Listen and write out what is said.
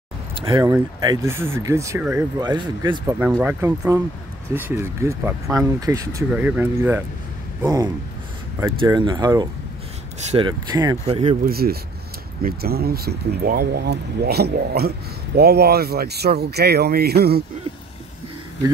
Hey, homie, hey, this is a good shit right here, bro. This is a good spot, man. Where I come from, this shit is a good spot. Prime location, too, right here, man. Look at that. Boom. Right there in the huddle. Set up camp right here. What is this? McDonald's, something Wawa. Wawa. Wawa is like Circle K, homie. Look